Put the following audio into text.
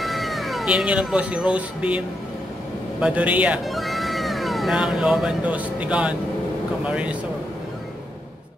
PM nyo lang po si Rose Beam Baduria ng Looban Dos, Tigaon, Camarines Sur.